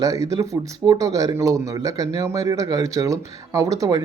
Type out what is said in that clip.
ഇതിൽ ഫുഡ് സ്പോട്ടോ കാര്യങ്ങളോ ഒന്നുമില്ല. കന്യാകുമാരിയുടെ കാഴ്ചകളും അവിടുത്തെ വഴി.